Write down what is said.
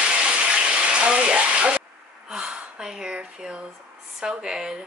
Oh yeah. Okay. Oh, my hair feels so good.